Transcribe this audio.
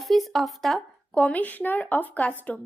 Office of the Commissioner of Custom.